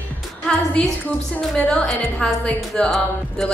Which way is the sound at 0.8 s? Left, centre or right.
Centre.